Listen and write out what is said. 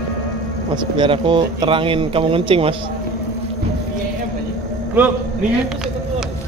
Mas, biar aku terangin kamu ngencing, Mas. Look, nih.